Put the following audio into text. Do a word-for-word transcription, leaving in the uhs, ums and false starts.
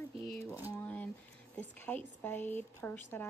Review on this Kate Spade purse that I